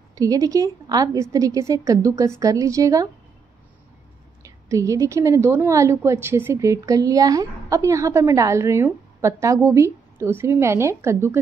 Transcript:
तो ये देखिए, आप इस तरीके से कद्दूकस कर लीजिएगा। तो ये देखिए, मैंने दोनों आलू को अच्छे से ग्रेट कर लिया है। अब यहाँ पर मैं डाल रही हूँ पत्ता गोभी, तो उसे भी मैंने कद्दूकस।